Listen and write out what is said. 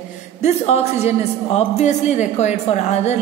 This oxygen is obviously required for other